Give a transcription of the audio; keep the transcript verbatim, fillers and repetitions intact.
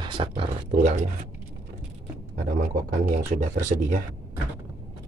Saklar tunggalnya. Ada mangkokan yang sudah tersedia.